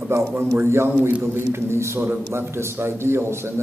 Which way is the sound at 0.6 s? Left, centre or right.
Right.